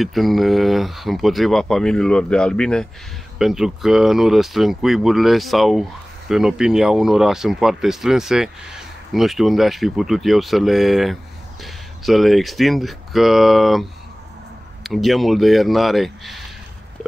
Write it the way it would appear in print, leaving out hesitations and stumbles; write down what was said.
Împotriva familiilor de albine, pentru că nu răstrâng cuiburile sau, în opinia unora, sunt foarte strânse. Nu știu unde aș fi putut eu să le extind, că ghemul de iernare.